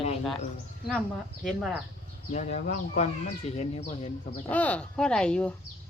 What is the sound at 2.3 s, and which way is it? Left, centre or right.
Speech, left.